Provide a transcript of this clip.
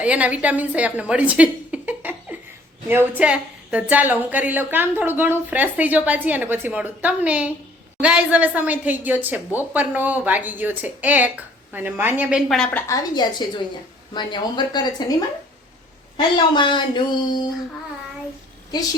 એના વિટામિન્સ આપણે મળી જાય એવું છે. તો ચાલો, હું કરી લઉં કામ થોડું ઘણું, ફ્રેશ થઈ જાઉં પાછી અને પછી મળું તમને. ગાઈઝ, હવે સમય થઈ ગયો છે બપોરનો, વાગી ગયો છે 1 અને માન્યાબેન પણ આપણે આવી ગયા છે. જો અહીંયા માન્યા હોમવર્ક કરે છે, નહીં માન્યા? હેલો માનુ. હાય. કેશી?